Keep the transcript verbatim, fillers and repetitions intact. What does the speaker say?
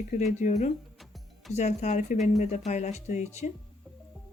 Teşekkür ediyorum. Güzel tarifi benimle de paylaştığı için.